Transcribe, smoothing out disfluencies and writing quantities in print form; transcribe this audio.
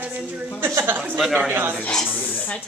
Let Ariana do this one.